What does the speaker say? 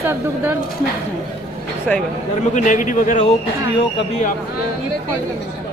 सब दुख दर्द मिट जाए। सही बात। घर में कोई नेगेटिव वगैरह हो, कुछ भी हो, कभी आपको ये फोल्ड करना।